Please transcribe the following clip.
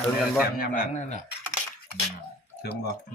ถึงกันบ่ แซ่บยามนั้น นั่นน่ะ ถึงบ่